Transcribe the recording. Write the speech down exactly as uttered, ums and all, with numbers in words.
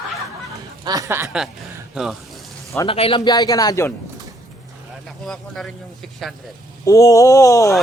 Oh. Oh, nakailang biyahe ka na, John? Ah, nakuha ko na rin yung six hundred. Oo!